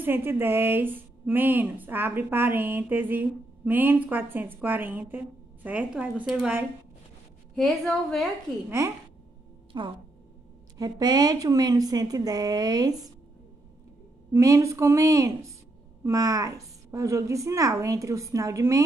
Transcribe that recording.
110 menos, abre parêntese, menos 440, certo? Aí você vai resolver aqui, né? Ó, repete o menos 110, menos com menos, mais, o jogo de sinal, entre o sinal de menos.